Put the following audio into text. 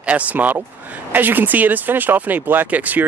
S model. As you can see, it is finished off in a black exterior.